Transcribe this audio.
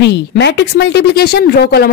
B. Matrix multiplication row column.